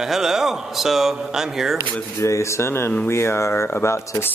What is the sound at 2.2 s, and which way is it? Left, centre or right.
Speech, left.